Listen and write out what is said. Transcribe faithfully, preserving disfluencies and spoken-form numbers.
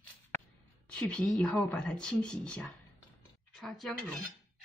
去皮以后把它清洗一下，插姜蓉。